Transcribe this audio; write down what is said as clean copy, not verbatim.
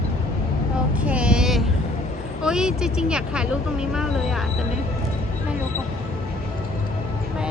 โอเค โอ้ยจริงๆ อยากถ่ายรูปตรงนี้มากเลยอะแต่ไม่รู้ก็ ไม่